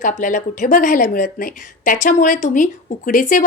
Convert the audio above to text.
आपल्याला कुठे बघायला मिळत नाही. त्याच्यामुळे तुम्ही उकडीचे.